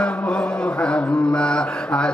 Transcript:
Muhammad.